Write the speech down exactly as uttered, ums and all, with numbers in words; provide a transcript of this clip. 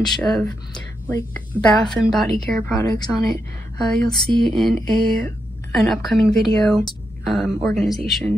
Of like bath and body care products on it. Uh, you'll see in a an upcoming video um, organization.